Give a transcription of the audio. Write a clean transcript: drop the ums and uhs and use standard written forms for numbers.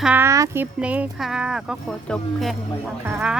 ค่ะ คลิปนี้ค่ะ ก็ขอจบแค่นี้นะคะ